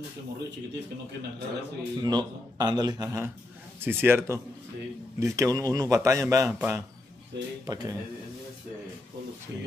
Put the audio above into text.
Muchos morrillos chiquitillos que no quieren agarrar eso y No, ándale, ajá. Sí, cierto. Sí. Dice que unos batallan, ¿verdad? Sí. Pa que. Con los